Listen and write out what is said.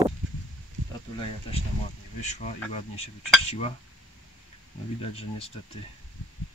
Ta tuleja też nam ładnie wyszła i ładnie się wyczyściła. No widać, że niestety.